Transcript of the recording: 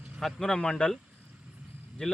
హత్నూర మండల్, జిల్లా.